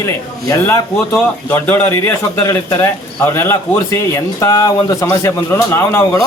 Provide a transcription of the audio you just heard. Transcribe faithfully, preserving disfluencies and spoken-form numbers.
ಇಲ್ಲಿ ಎಲ್ಲ ಕೂತು ದೊಡ್ಡ ದೊಡ್ಡ ಹಿರಿಯ ಶೋಕ್ತರುಗಳಿರ್ತಾರೆ, ಅವ್ರನ್ನೆಲ್ಲ ಕೂರಿಸಿ ಎಂಥ ಒಂದು ಸಮಸ್ಯೆ ಬಂದ್ರು ನಾವು ನಾವುಗಳು.